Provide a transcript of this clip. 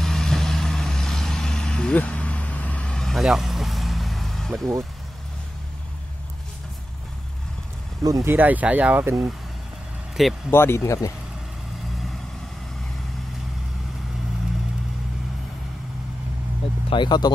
มาแล้ว มาดู รุ่นที่ได้ฉายาว่าเป็นเทพบ่อดินครับเนี่ย ถอยเข้าตรง